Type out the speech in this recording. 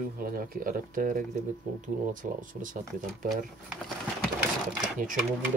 Hele, nějaký adaptérek 9 V 0,85 A. To asi taky k něčemu bude.